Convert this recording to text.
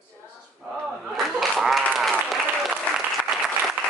Oh, nice.